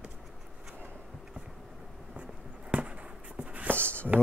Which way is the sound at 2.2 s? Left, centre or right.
Right.